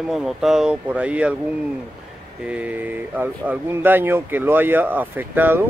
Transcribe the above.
Hemos notado por ahí algún daño que lo haya afectado.